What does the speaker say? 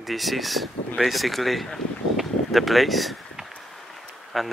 This is basically the place. And